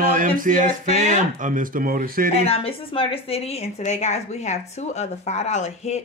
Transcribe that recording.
MCS fam? I'm Mr. Motor City. And I'm Mrs. Motor City. And today, guys, we have two of the $5 hit